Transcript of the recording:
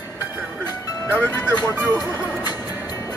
Y ap evite mòn yo.